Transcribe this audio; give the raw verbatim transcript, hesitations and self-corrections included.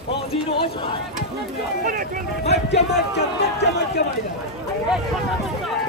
Og'zingni ochma. Makka, makka, makka, makka mayda.